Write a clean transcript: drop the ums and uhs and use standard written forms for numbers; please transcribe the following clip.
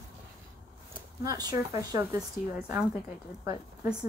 I'm not sure if I showed this to you guys. I don't think I did, but this